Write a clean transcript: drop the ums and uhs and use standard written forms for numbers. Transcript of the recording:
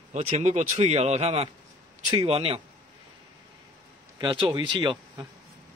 我全部给我吹了，看吗？吹完了，给它做回去哦，啊。